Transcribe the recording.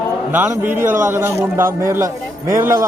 நானும் வீடியோவில் வாங்க தான் கொண்டா நேரில்.